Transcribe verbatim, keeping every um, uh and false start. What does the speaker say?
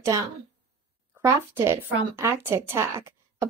Down. Crafted from Arctic Tech, a